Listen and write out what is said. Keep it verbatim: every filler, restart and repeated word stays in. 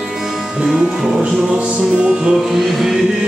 І у кожного смуток і біль.